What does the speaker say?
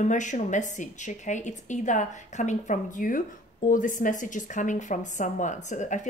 Emotional message, okay? It's either coming from you or this message is coming from someone. So I feel